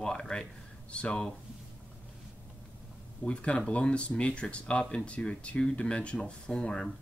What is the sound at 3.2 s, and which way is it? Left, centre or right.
Speech, centre.